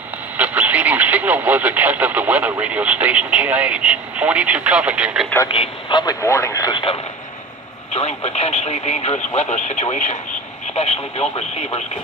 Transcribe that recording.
The preceding signal was a test of the weather radio station KIH, 42 Covington, Kentucky, public warning system. During potentially dangerous weather situations, specially built receivers can